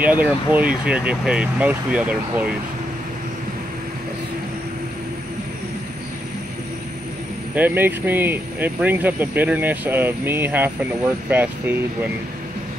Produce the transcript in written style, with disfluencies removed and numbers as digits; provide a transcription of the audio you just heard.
Other employees here get paid. Most of the other employees. It brings up the bitterness of me having to work fast food when